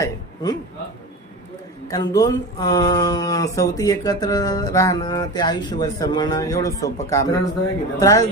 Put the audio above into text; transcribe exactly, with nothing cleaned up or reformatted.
आहे, हं? कारण दोन अं, सवती एकत्र राहणं, ते आयुष्यभर सांभाळणं एवढं सोपं काम नाही. त्रासदायक आहे. त्रास.